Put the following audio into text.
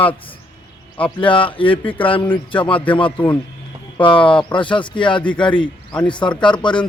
आज आपल्या AP crime न्यूजच्या माध्यमातून प्रशासकीय अधिकारी आणि सरकारपर्यंत.